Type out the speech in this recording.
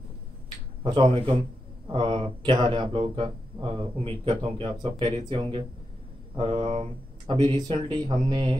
अस्सलाम वालेकुम, क्या हाल है आप लोगों का? उम्मीद करता हूँ कि आप सब खैरियत से होंगे। अभी रिसेंटली हमने